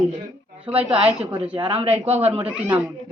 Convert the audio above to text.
সবাই তো আইছে করেছে, আর আমরা এই কভার মোটে তৃণমূল।